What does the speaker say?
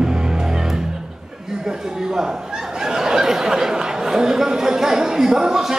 You better beware. You better take care. You better watch